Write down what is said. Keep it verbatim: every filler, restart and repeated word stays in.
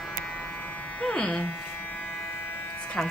Hm. Das kann